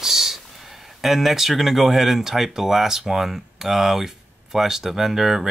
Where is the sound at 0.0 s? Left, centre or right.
Centre.